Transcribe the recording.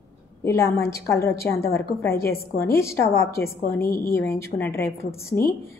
ఇలా మంచి కలర్ వచ్చేంత వరకు ఫ్రై చేసుకొని స్టవ్ ఆఫ్ చేసుకొని ఈ వేయించుకున్న డ్రై ఫ్రూట్స్ని